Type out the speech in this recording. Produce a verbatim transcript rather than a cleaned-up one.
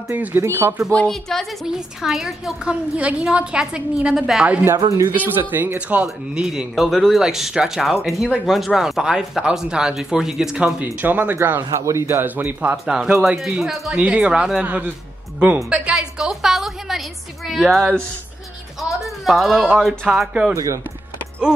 Things, getting he, comfortable. What he does is when he's tired, he'll come, he, like, you know how cats like knead on the bed? I never knew this was a thing. It's called kneading. He'll literally like stretch out and he like runs around five thousand times before he gets comfy. Show him on the ground how, what he does when he plops down. He'll like be like kneading around and then he'll just boom. But guys, go follow him on Instagram. Yes. He needs, he needs all the love. Follow our taco. Look at him. Ooh.